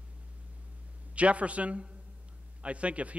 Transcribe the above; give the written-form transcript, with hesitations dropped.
Jefferson, I think if